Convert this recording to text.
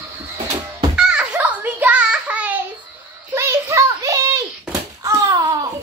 Ah, help me, guys! Please help me! Oh.